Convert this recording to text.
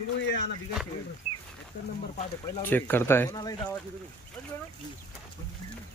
Check करताय.